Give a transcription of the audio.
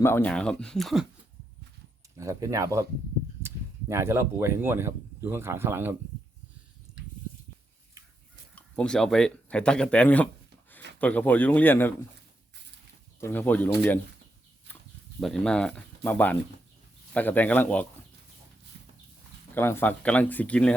มาเอาหญ้าครับ นะครับเป็นหญ้าปะครับ หญ้าที่เราปลูกไว้ให้ง่วนนะครับ อยู่ข้างข้างหลังครับ ผมจะเอาไปให้ตั๊กแตนครับ ต้นข้าวโพดอยู่โรงเรียนครับ ต้นข้าวโพดอยู่โรงเรียน บัดนี้มาบ้าน ตั๊กแตนกำลังออก กำลังฝักกำลังสิกินเลย